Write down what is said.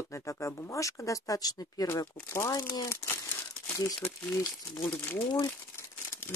Такая бумажка достаточно. Первое купание. Здесь вот есть буль-буль.